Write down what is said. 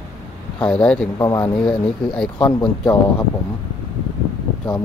ถ่ายได้ถึงประมาณนี้เลยอันนี้คือไอคอนบนจอครับผม จอ